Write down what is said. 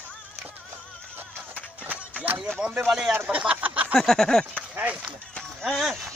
यार ये बॉम्बे वाले यार बदमाश।